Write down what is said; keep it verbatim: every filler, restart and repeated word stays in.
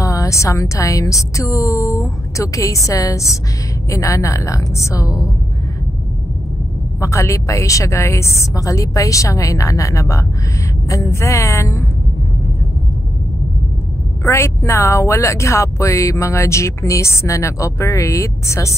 Uh, sometimes two, two cases inana lang. So makalipay siya, guys. Makalipay siya nga inana na ba. And then right now, wala gihapoy mga jeepneys na nag-operate sa.